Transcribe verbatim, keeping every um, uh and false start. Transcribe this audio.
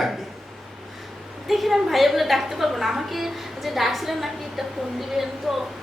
ডাকবে। দেখেন, আমি ভাইয়া বলে ডাকতে পারবো না। আমাকে যে ডাকছিলেন নাকি একটা ফোন দিবেন তো।